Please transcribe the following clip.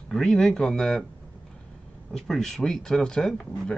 Green ink on that. That's pretty sweet. 10 of 10.